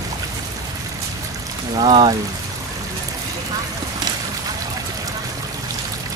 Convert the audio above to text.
Rồi.